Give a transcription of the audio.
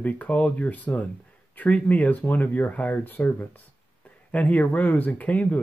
Be called your son. Treat me as one of your hired servants. And he arose and came to